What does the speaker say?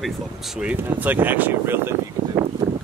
Pretty fucking sweet. And it's like actually a real thing that you can do.